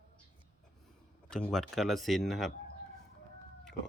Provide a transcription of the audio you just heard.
จังหวัดกาฬสินธุ์นะครับ ก็